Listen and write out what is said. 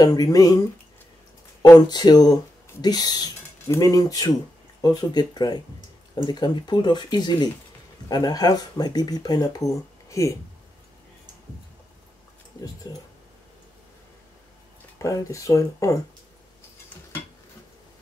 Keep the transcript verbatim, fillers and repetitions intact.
Can remain until this remaining two also get dry, and they can be pulled off easily. And I have my baby pineapple here. Just to pile the soil on.